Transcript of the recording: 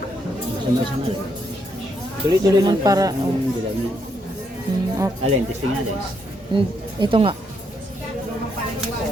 Gusto mo isang alin? Tuloy-tuloy lang Naman para, ang dilaw niya. Okay. Alin, testing natin. Ito nga.